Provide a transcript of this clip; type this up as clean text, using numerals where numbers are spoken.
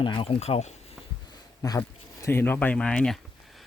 หนาวของเขา นะครับจะเห็นว่าใบไม้เนี่ย